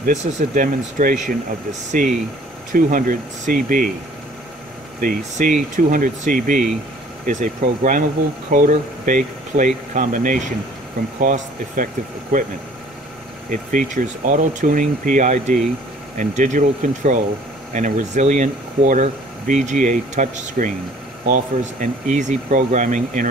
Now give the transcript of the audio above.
This is a demonstration of the C200CB. The C200CB is a programmable coater bake plate combination from Cost Effective Equipment. It features auto-tuning PID and digital control and a resilient quarter VGA touchscreen, offers an easy programming interface.